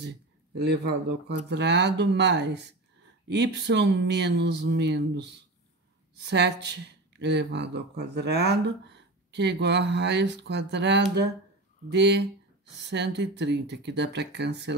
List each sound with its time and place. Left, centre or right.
0.6 s speech: right